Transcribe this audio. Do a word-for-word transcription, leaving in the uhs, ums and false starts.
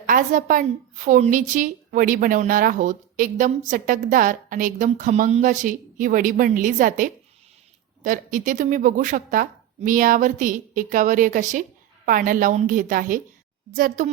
आज आपण फोडणीची वडी बनवणार आहोत. एकदम चटकदार आणि एकदम खमंग अशी ही वडी बनली जाते. तर इथे तुम्ही बघू शकता, मी यावरती एकावर एक अशी पानं लावून घेत आहे. जर तुम